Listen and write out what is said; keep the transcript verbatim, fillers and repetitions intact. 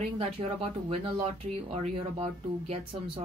That you're about to win a lottery or you're about to get some sort.